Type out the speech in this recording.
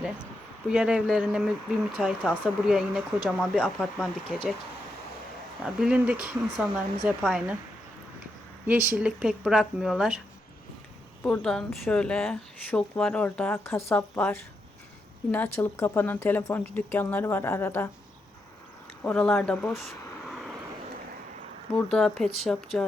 Bu yer evlerini bir müteahhit alsa buraya yine kocaman bir apartman dikecek. Ya bilindik insanlarımız hep aynı. Yeşillik pek bırakmıyorlar. Buradan şöyle şok var orada, kasap var. Yine açılıp kapanan telefoncu dükkanları var arada. Oralarda boş. Burada pet shopçu.